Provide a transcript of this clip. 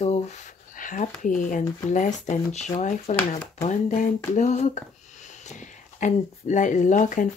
So happy and blessed and joyful and abundant. Look, and like luck and